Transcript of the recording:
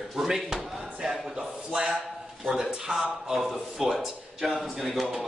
We're making contact with the flat or the top of the foot. Jonathan's going to go.